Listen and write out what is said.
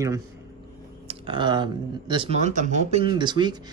this month, I'm hoping this week.